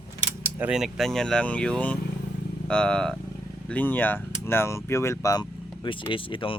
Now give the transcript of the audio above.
Rinektan niya lang yung linya ng fuel pump, which is itong.